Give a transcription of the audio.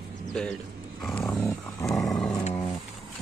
Dead.